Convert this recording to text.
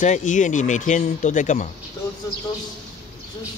在医院里每天都在干嘛？都是。